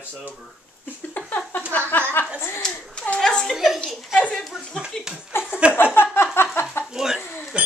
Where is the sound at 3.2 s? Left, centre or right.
Centre.